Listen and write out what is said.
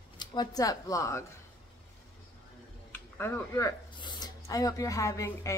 What's up, vlog? I hope you're having